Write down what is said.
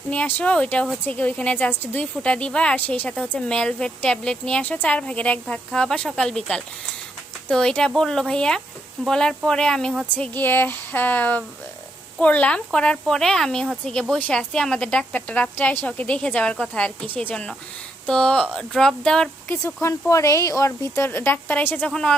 নিয়ে আসো, ওইটা হচ্ছে কি ওইখানে জাস্ট 2 ফুটা দিবা, আর সেই সাথে হচ্ছে মেলভেট ট্যাবলেট নিয়ে আসো, 4 ভাগের 1 ভাগ খাওয়াবা সকাল বিকাল। তো এটা বললো ভাইয়া। বলার পরে আমি হচ্ছে গিয়ে করলাম। করার পরে আমি হচ্ছে গিয়ে বসে আছি, আমাদের ডাক্তারটা রাত্রে এসে ওকে দেখে যাওয়ার কথা আর কি, সেই জন্য। তো ড্রপ দেওয়ার কিছুক্ষণ পরেই ওর ভিতর ডাক্তার এসে যখন